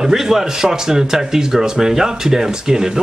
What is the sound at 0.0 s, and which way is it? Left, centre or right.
A man's voice, centre.